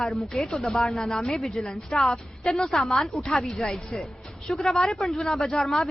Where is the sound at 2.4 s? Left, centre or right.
Centre.